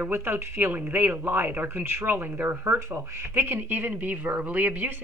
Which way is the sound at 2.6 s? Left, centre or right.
Right.